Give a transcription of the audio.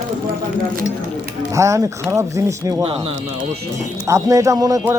ভাই আমি খারাপ জিনিস নিব না। না না, অবশ্যই। আপনি এটা মনে করেন।